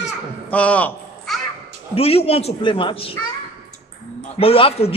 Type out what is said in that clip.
Ah. Do you want to play match? But you have to give.